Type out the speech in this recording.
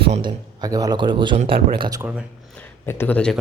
Phone দেন, আগে ভালো করে বুঝুন, তারপরে কাজ করবেন। ব্যক্তিগত যে।